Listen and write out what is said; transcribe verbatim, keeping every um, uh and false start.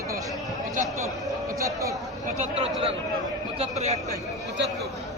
দশ, পঁচাত্তর, পঁচাত্তর, পঁচাত্তর হচ্ছে দেখো, পঁচাত্তর একটাই, পঁচাত্তর।